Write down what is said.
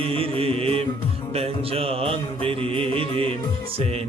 Ben can veririm. Sen.